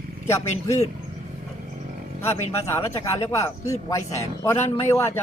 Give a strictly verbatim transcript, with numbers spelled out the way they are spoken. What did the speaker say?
จะเป็นพืช ถ้าเป็นภาษาราชการเรียกว่าพืชไวแสง เพราะฉะนั้นไม่ว่าจะ